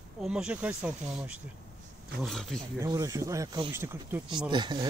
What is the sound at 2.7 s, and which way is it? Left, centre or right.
Speech, centre.